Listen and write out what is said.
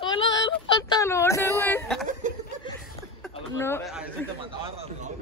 Hola de los pantalones, güey. No. A eso te mandaba.